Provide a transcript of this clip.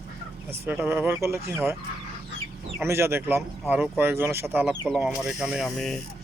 স্প্রেটা ব্যবহার করলে কি হয়, আমি যা দেখলাম, আরও কয়েকজনের সাথে আলাপ করলাম আমার এখানে, আমি।